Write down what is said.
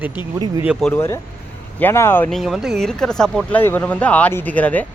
திட்டியும் கூடி வீடியோ போடுவார். ஏன்னா நீங்கள் வந்து இருக்கிற சப்போர்ட்டில் இவர் வந்து ஆடிட்டு இருக்கிறாரு.